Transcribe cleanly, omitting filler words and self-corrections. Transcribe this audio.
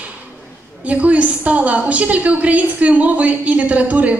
Якою стала учителька української мови і літератури.